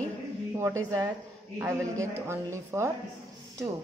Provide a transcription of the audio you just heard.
What is that? I will get only for 2.